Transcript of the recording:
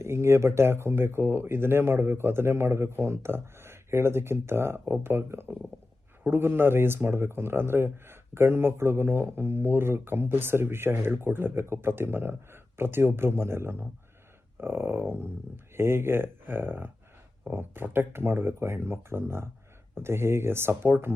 ಹಿಂಗೆ ಬಟ್ಟೆ ಹಾಕ್ಕೊಬೇಕು, ಇದನ್ನೇ ಮಾಡಬೇಕು, ಅದನ್ನೇ ಮಾಡಬೇಕು ಅಂತ ಹೇಳೋದಕ್ಕಿಂತ ಒಬ್ಬ ಹುಡುಗನ್ನ ರೇಸ್ ಮಾಡಬೇಕು ಅಂದರೆ ಗಂಡು ಮಕ್ಳಿಗೂ ಮೂರು ಕಂಪಲ್ಸರಿ ವಿಷಯ ಹೇಳ್ಕೊಡ್ಲೇಬೇಕು ಪ್ರತಿಯೊಬ್ಬರ ಮನೆಯಲ್ಲೂ. ಹೇಗೆ ಪ್ರೊಟೆಕ್ಟ್ ಮಾಡಬೇಕು ಹೆಣ್ಮಕ್ಳನ್ನು ಮತ್ತು ಹೇಗೆ ಸಪೋರ್ಟ್.